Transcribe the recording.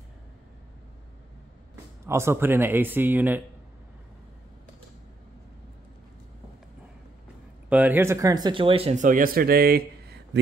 Also put in an AC unit. But here's the current situation. So yesterday,